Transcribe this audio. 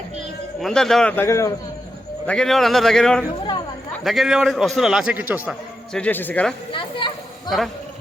అందరు దగ్గర దగ్గర నిలబడు, అందరు దగ్గర నిలబడు, దగ్గర నిలబడి. వస్తున్నా, లాస్ట్ ఇచ్చి వస్తా. సెట్ చేసేసి కదా కదా.